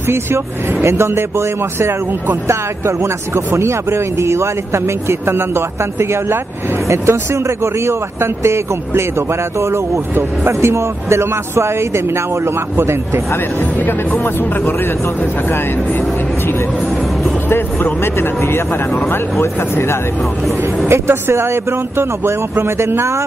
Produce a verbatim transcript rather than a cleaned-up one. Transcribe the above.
Edificio en donde podemos hacer algún contacto, alguna psicofonía, pruebas individuales también que están dando bastante que hablar. Entonces un recorrido bastante completo para todos los gustos. Partimos de lo más suave y terminamos lo más potente. A ver, explícame cómo es un recorrido entonces acá en, en, en Chile. ¿Ustedes prometen actividad paranormal o esta se da de pronto? Esta se da de pronto, no podemos prometer nada.